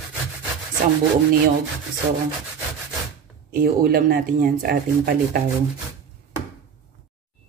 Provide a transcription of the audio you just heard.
Isang buong niyog. So, iuulam natin yan sa ating palitaw.